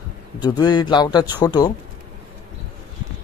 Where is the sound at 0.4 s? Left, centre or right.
Centre.